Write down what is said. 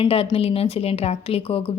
ಆದಮೇಲೆ ಇನ್ನೊಂದು ಸಿಲಿಂಡ್ರ್ ಹಾಕ್ಲಿಕ್ಕೆ ಹೋಗಬೇಕು.